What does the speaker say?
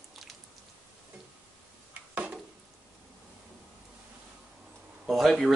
Well, I hope you